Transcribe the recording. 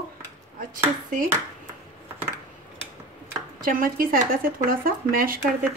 अच्छे से चम्मच की सहायता से थोड़ा सा मैश कर देते।